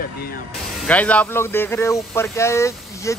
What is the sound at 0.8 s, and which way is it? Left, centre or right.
Speech, centre.